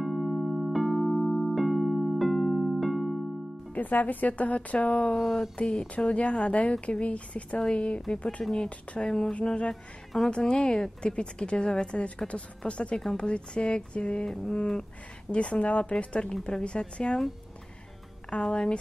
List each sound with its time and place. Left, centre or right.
0.0 s electric piano: centre
3.7 s a woman's voice: left
5.1 s a sound: centre
5.9 s a woman's voice: left
13.0 s a woman's voice: centre
13.3 s a woman's voice: left
18.3 s a woman's voice: centre